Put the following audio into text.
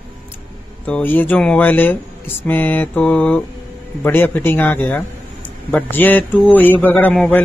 तो ये जो मोबाइल है इसमें तो बढ़िया फिटिंग आ गया, बट J2 ये वगैरह मोबाइल।